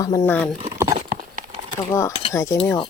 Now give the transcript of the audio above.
มันนาน เขาก็หายใจไม่ออก